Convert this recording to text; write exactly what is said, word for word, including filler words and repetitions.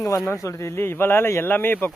இங்க வந்தான்னு சொல்லிட்டு இல்லையே, இவளால எல்லாமே இப்போ.